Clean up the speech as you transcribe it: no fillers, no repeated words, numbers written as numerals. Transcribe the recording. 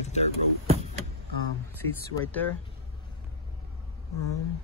Seats right there.